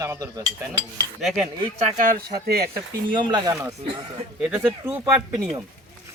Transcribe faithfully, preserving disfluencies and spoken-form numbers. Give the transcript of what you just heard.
জানা দরকার আছে, তাই না? দেখেন, এই চাকার সাথে একটা প্রিমিয়াম লাগানো আছে, এটা হচ্ছে টু পার্ট প্রিনিয়ম।